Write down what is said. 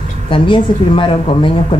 También se firmaron convenios con